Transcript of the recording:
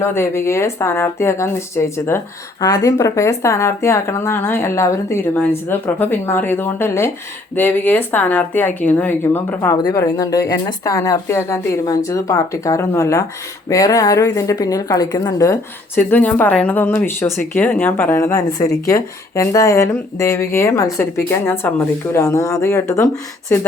ദേവികയെ സ്ഥാനാർത്ഥിയാക്കാൻ നിശ്ചയിച്ചത്. ആദ്യം പ്രഭയെ സ്ഥാനാർത്ഥിയാക്കണമെന്നാണ് എല്ലാവരും തീരുമാനിച്ചത്. പ്രഭ പിന്മാറിയത് കൊണ്ടല്ലേ ദേവികയെ സ്ഥാനാർത്ഥിയാക്കിയെന്ന് ചോദിക്കുമ്പം പ്രഭാവതി പറയുന്നുണ്ട്, എന്നെ സ്ഥാനാർത്ഥിയാക്കാൻ തീരുമാനിച്ചത് പാർട്ടിക്കാരൊന്നുമല്ല, വേറെ ആരോ ഇതിന്റെ പിന്നിൽ കളിക്കുന്നുണ്ട്. സിദ്ധു, ഞാൻ പറയണതൊന്ന് വിശ്വസിക്ക്, ഞാൻ പറയണത് അനുസരിക്ക്. എന്തായാലും ദേവികയെ മത്സരിപ്പിക്കാൻ ഞാൻ സമ്മതിക്കൂലാന്ന്. അത് കേട്ടതും